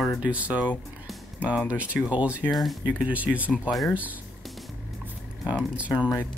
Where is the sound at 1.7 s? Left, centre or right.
Centre.